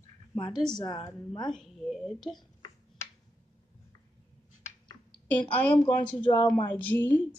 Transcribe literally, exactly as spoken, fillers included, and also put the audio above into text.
My design in my head. And I am going to draw my G.